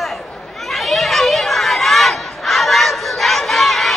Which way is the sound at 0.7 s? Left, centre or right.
Centre.